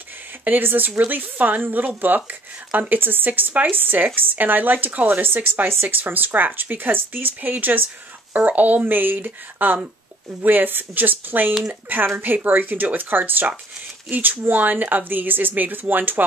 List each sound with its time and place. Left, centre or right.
0.5 s a woman's voice: right